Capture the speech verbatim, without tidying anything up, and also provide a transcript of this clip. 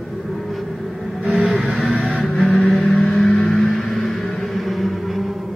(no speech)